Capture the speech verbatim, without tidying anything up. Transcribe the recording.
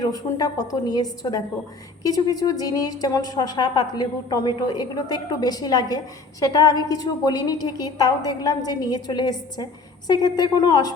রসুনটা কত নিয়ে এসছো দেখো। কিছু কিছু জিনিস যেমন শসা, পাতিলেবু, টমেটো, এগুলোতে একটু বেশি লাগে, সেটা আমি কিছু বলিনি ঠিকই, তাও দেখলাম যে নিয়ে চলে এসছে। সেক্ষেত্রে কোনো অসুবিধা।